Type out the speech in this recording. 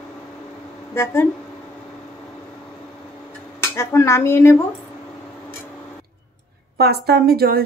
দেখেন, এখন নামিয়ে নেব। পাস্তা আমি জল।